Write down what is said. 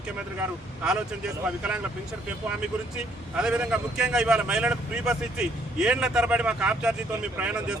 ముఖ్యమంత్రి గారు ఆలోచన చేసి మా వికలాంగుల పెన్షన్ పెంపు హామీ గురించి, అదేవిధంగా ముఖ్యంగా ఇవాళ మహిళలకు ఫ్రీ బస్ ఇచ్చి ఏళ్ల తరబడి మా కాప్ ఛార్జీతో మేము ప్రయాణం చేస్తున్నాం.